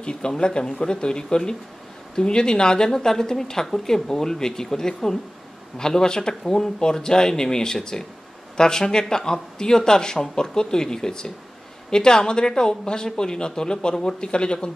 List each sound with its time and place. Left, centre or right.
0.0 s a man's voice: left